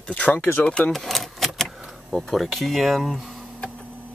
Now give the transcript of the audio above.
The trunk is open. We'll put a key in.